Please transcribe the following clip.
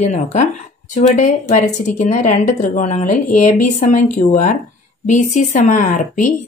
നോക്കാം. ചുവടെ വരച്ചിരിക്കുന്ന രണ്ട് ത്രികോണങ്ങളിൽ AB സമം QR, BC സമം RP,